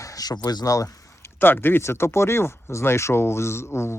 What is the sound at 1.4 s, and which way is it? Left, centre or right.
Speech, left.